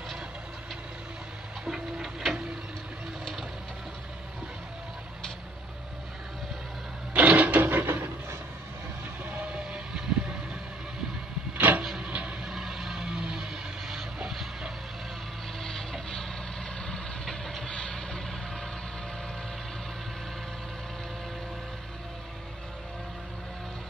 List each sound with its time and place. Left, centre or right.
1.6 s a sound: centre
7.2 s printer: right
7.7 s a sound: right
9.4 s vehicle: right
11.5 s vehicle: right
12.1 s vehicle: right
12.4 s a sound: centre
15.6 s music: centre
16.8 s vehicle: centre